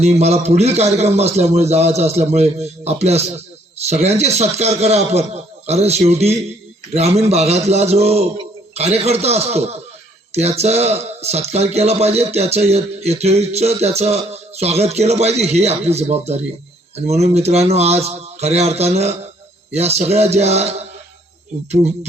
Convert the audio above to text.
आणि मला पुढील कार्यक्रम असल्यामुळे जायचं असल्यामुळे आपल्या सगळ्यांचे सत्कार करा आपण, कारण शेवटी ग्रामीण भागातला जो कार्यकर्ता असतो त्याचा सत्कार केला पाहिजे, त्याचं यथोचित त्याचं स्वागत केलं पाहिजे, ही आपली जबाबदारी आहे. आणि म्हणून मित्रांनो, आज खऱ्या अर्थानं या सगळ्या ज्या